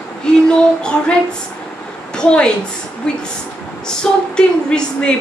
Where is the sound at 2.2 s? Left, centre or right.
Centre.